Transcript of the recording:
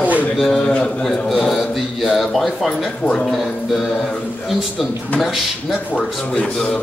With the Wi-Fi network and instant mesh networks with